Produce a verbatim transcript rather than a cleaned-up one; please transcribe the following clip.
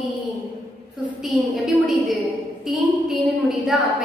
Fifteen எப்படி முடியுது? Dean டீன்னு முடியுதா? அப்ப.